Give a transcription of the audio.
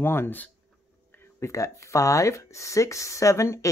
Ones. We've got 5, 6, 7,